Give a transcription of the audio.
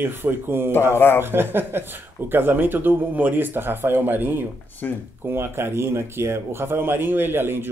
Foi com Tarado. O casamento do humorista Rafael Marinho. Sim. Com a Karina, que é... O Rafael Marinho, ele além de